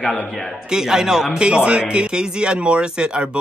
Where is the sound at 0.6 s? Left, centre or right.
Centre.